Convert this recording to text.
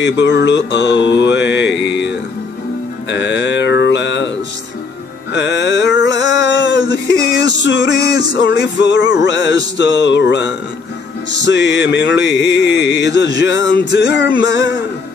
Blew away. At last, at last, his suit is only for a restaurant. Seemingly he's a gentleman.